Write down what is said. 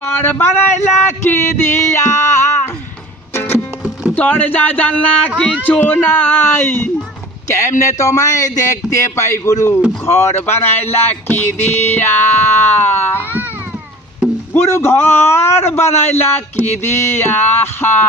ঘর বানাইলা কি দিয়া? দরজা জানলা কিছু নাই, কেমনে তোমায় দেখতে পাই গুরু? ঘর বানাইলা কি দিয়া? গুরু ঘর বানাইলা কি দিয়া?